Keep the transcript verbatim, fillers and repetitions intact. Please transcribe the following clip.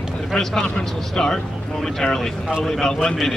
The press conference will start momentarily, probably about one minute.